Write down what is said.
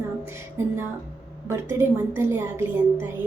ನನ್ನ ಬರ್ತ್ಡೇ ಮಂತಲ್ಲೇ ಆಗಲಿ ಅಂತ.